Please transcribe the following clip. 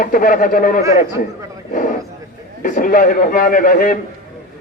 বক্তব্য রাখার জন্য অনুরোধ জানাচ্ছি। বিসমিল্লাহির রহমানির রহিম।